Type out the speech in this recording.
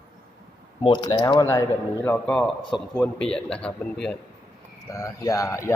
หมดแล้วอะไรแบบนี้เราก็สมควรเปลี่ยนนะครับเพื่อนๆนะอย่า